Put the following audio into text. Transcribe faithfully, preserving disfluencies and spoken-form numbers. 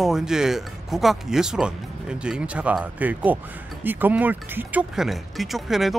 이제 국악예술원 이제 임차가 되어 있고, 이 건물 뒤쪽 편에 뒤쪽 편에도.